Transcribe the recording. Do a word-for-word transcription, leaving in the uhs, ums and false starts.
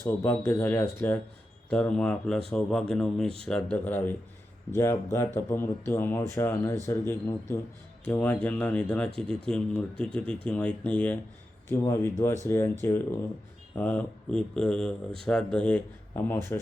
सौभाग्य झाले असल्यास तर मग आपला सौभाग्यनवमी श्राद्ध करावे. जे अपघात, अपमृत्यू, अमावस्या, अनैसर्गिक मृत्यू किंवा ज्यांना निधनाची तिथी, मृत्यूची तिथी माहीत नाही आहे किंवा विधवा स्त्रियांचे श्राद्ध हे अमावस्या.